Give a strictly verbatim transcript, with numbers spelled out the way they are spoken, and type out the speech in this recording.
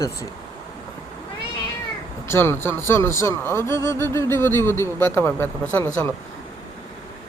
চলো চলো চলো চলো, দিব দিব দিব, ব্যথা পাবে ব্যথা পাবে, চলো চলো।